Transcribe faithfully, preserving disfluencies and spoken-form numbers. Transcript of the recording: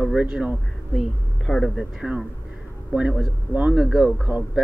Originally part of the town, when it was long ago called.